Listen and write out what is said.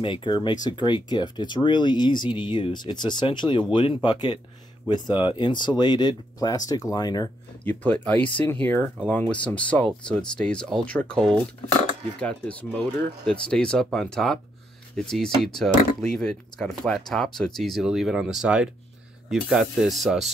Icymkr makes a great gift. It's really easy to use. It's essentially a wooden bucket with an insulated plastic liner. You put ice in here along with some salt so it stays ultra cold. You've got this motor that stays up on top. It's easy to leave it. It's got a flat top, so it's easy to leave it on the side. You've got this